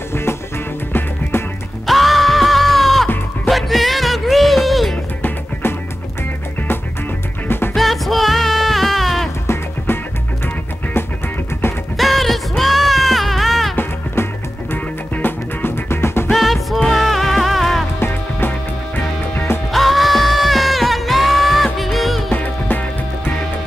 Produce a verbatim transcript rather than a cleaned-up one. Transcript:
Oh, put me in a groove. That's why. That is why. That's why. Oh, I love you.